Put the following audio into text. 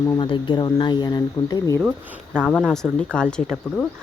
మా దగ్గర ఉన్నాయి అని అనుకుంటే మీరు రావణాసురుడిని కాల్చేటప్పుడు.